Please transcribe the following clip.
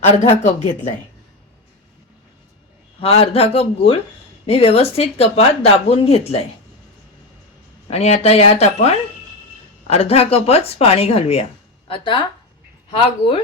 अर्धा कप घेतलाय. हा अर्धा कप गूळ मी व्यवस्थित कपात दाबून घेतलाय आणि आता यात आपण अर्धा कपच पाणी घालूया. आता हा गूळ.